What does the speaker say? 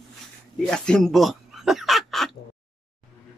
I-assemble.